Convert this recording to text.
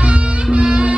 (no speech)